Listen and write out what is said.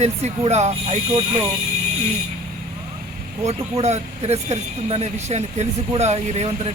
తెలిసి కూడా హైకోర్టులో ఈ కోర్టు కూడా తిరస్కరిస్తుందనే విషయాన్ని తెలిసి కూడా ఈ రేవంత్ రెడ్డి.